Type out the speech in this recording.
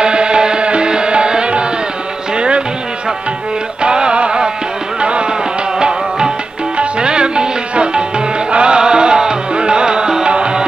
सेवी सतगुर अपना, सेवी सतगुर अपना।